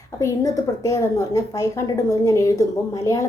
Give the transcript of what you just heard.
അപ്പോൾ ഇന്നത്തെ പ്രത്യേകത എന്ന് പറഞ്ഞാൽ 500 മുതൽ ഞാൻ എഴുതുമ്പോൾ മലയാള.